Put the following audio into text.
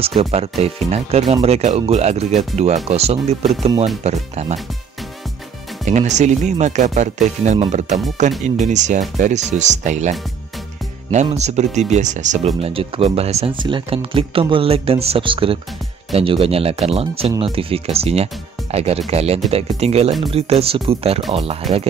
Ke partai final karena mereka unggul agregat 2-0 di pertemuan pertama. Dengan hasil ini maka partai final mempertemukan Indonesia versus Thailand. Namun seperti biasa, sebelum lanjut ke pembahasan silahkan klik tombol like dan subscribe dan juga nyalakan lonceng notifikasinya agar kalian tidak ketinggalan berita seputar olahraga.